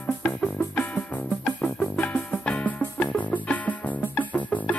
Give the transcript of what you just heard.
(no speech)